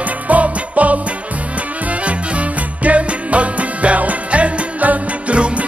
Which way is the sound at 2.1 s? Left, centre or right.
Right.